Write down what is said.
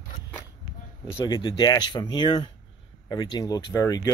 Let's look at the dash from here. Everything looks very good.